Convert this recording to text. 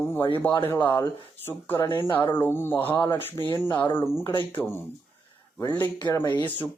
வழிபாடுகளால் சுக்கிரனின் அருளும் மகாலட்சுமியின் அருளும் கிடைக்கும். வெள்ளிக்கிழமை.